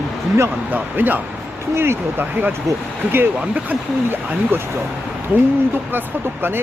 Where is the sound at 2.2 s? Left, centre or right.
Right.